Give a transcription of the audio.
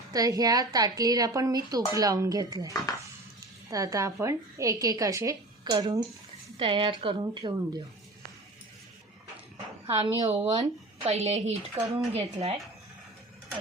तर ह्या ताटलीला पण मी तूप लावून घेतलं आहे. तर आता आपण एक एक असे करून तयार करून ठेवून देऊ. हा मी ओव्हन पहिले हीट करून घेतला आहे.